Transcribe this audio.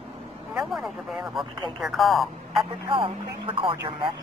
No one is available to take your call. At the tone, please record your message.